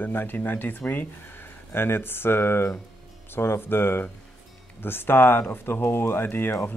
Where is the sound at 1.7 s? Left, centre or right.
Left.